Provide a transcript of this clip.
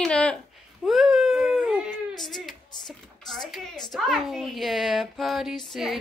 Woo! Oh yeah, Party City.